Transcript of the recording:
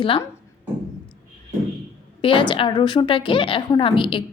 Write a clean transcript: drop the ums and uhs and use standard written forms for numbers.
দিলাম। পেঁয়াজ আর রসুনটাকে এখন আমি।